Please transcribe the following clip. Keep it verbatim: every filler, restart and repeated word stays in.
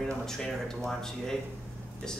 I'm a trainer at the Y M C A. This